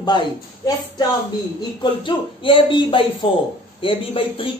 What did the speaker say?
By A star B equal to AB by 4, AB by 3.